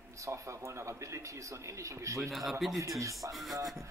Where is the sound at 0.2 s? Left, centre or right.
Right.